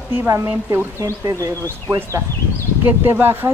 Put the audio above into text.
Relativamente urgente de respuesta, que te baja.